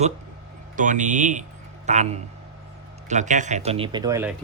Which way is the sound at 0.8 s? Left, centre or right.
Right.